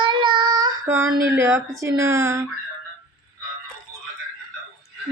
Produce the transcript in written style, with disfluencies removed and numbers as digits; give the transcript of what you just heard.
കാണില്ലേ അപ്പച്ചിന?